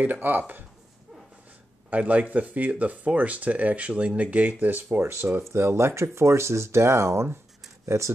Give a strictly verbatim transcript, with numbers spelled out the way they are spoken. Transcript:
Up. I'd like the, the force to actually negate this force. So if the electric force is down, that's a